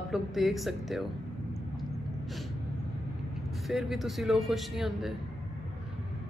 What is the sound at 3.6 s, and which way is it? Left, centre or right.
Speech, centre.